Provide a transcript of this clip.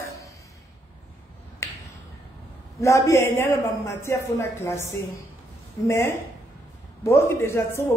Nabi enya na bamatière fo na classe, mais boyoki déjà so.